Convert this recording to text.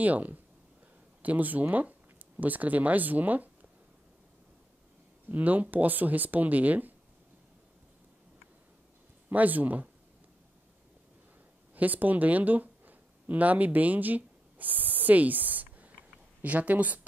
Temos uma. Vou escrever mais uma. Não posso responder. Mais uma. Respondendo na Mi Band 6. Já temos.